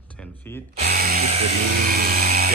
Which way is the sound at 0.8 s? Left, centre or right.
Right.